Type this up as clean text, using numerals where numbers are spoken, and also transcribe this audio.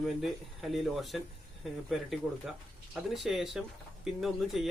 അല്ലെങ്കിൽ ലോഷൻ പുരട്ടി കൊടുക്കുക. അതിനുശേഷം പിന്നെ ഒന്നും.